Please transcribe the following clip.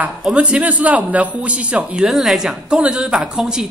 我们前面说到我们的呼吸系统，以人类来讲，功能就是把空气。